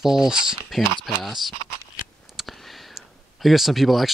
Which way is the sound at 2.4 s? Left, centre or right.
Centre.